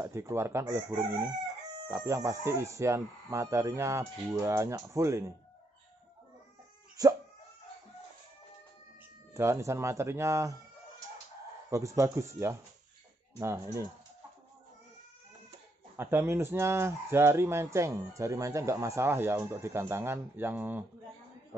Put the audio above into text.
Dikeluarkan oleh burung ini. Tapi yang pasti isian materinya banyak full ini. Dan isian materinya bagus-bagus ya. Nah, ini ada minusnya jari menceng. Jari menceng nggak masalah ya untuk di gantangan yang.